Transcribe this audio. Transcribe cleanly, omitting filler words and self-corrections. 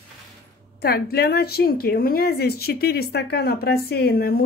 Так, для начинки у меня здесь 4 стакана просеянной